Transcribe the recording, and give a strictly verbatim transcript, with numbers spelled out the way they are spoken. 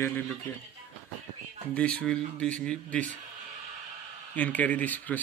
Look here. This will this give this and carry this process.